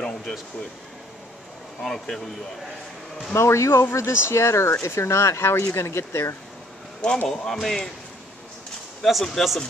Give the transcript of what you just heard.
Don't just quit. I don't care who you are. Mo, are you over this yet, or if you're not, how are you going to get there? Well, I mean, that's a